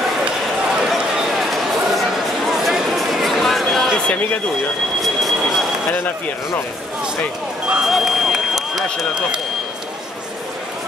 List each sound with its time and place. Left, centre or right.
0.2 s a sound: centre
5.0 s train: centre
5.9 s speech: centre
7.7 s run: centre